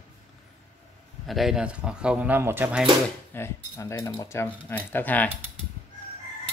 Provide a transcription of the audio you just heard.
Ở đây là khoảng không nó 120 đây, còn đây là 100 này, tấc 2.